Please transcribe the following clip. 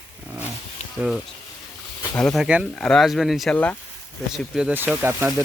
তো ভালো থাকেন, আরও আসবেন ইনশাল্লাহ। তো সুপ্রিয় দর্শক, আপনাদের।